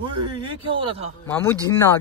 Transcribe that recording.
ये क्या हो रहा था? मामू जिन्न आ।